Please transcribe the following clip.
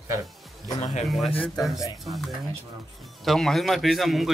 Cara, E uma reverse também. Então, mais uma vez, a Munga.